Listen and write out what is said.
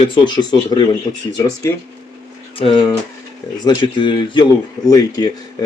500-600 гривень оці зразки. Значить, Yellow Lake.